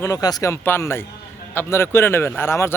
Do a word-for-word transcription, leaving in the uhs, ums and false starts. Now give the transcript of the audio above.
কোনো কাজ কাম পান নাই, আপনারা করে নেবেন। আর আমার।